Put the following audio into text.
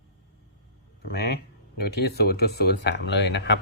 เห็นไหมอยู่ที่ 0.03 เลยนะครับ